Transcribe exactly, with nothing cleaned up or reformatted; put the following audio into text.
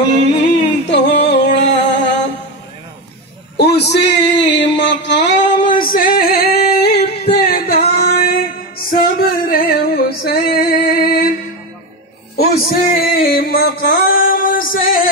तोड़ा। उसी मकाम से इब्तिदाए सब्र हुसैन, उसी मकाम से।